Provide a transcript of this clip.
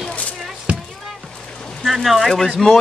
No, It was more.